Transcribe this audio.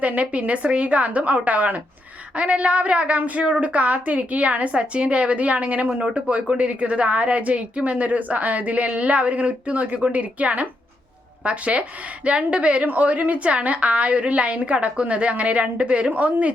തന്നെ പിന്നെ ശ്രീകാന്തും ഔട്ടാവാണ്. അങ്ങനെ എല്ലാവരും ആകാംക്ഷയോടുകൂടി കാത്തിരിക്കുകയാണ്. സച്ചിൻ രേവതിയാണ് ഇങ്ങനെ മുന്നോട്ട് പോയിക്കൊണ്ടിരിക്കുന്നത്. ആരാ ജയിക്കുമെന്നൊരു ഇതിലെല്ലാവരും ഇങ്ങനെ ഉറ്റുനോക്കിക്കൊണ്ടിരിക്കുകയാണ്. പക്ഷേ രണ്ടുപേരും ഒരുമിച്ചാണ് ആ ഒരു ലൈൻ കടക്കുന്നത്. അങ്ങനെ രണ്ടുപേരും ഒന്നിച്ച്.